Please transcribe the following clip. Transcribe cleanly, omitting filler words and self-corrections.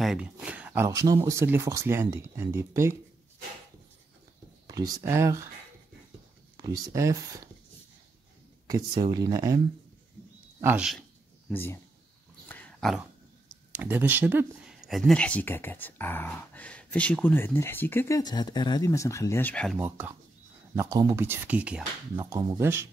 Très bien. Alors شنو هما أستاذ les forces اللي عندي؟ عندي P plus R plus F كتساوي لينا mAg. مزيان. Alors دابا الشباب عندنا الاحتكاكات. فاش يكونوا عندنا الاحتكاكات، هاد R هادي ما تنخليهاش بحال هكا، نقوم بتفكيكها، نقوم باش.